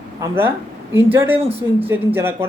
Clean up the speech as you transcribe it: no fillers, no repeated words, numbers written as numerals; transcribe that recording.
আমরা ইন্টারডে এবং swing trading যারা করে।